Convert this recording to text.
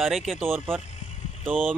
चारे के तौर पर। तो।